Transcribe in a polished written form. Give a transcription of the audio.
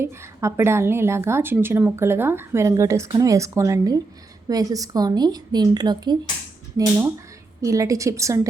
అప్పడాలని ఇలాగా చిన్న చిన్న ముక్కలుగా విరగొట్టేసుకొని వేసుకోవాలండి. వేసేసుకొని దీంట్లోకి నేను ఇలాంటి చిప్స్ ఉంటాయి.